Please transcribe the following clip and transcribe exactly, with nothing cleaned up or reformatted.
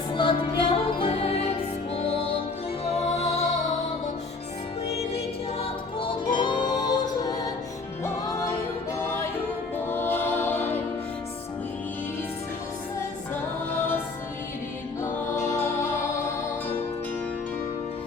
Для овець поклало, спи, дитятко Боже, баю, баю, бай, спи, Ісусе, засинай.